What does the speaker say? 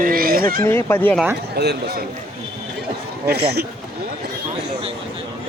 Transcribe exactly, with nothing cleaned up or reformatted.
ఎన్ని వచ్చినాయి? పదిహేనా? పదిహేను బస్తాలు. ఓకే అండి.